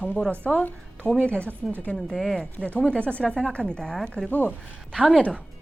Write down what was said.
정보로서 도움이 되셨으면 좋겠는데, 네, 도움이 되셨으리라 생각합니다. 그리고 다음에도